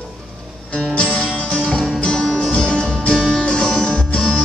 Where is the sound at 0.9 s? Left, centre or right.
Left.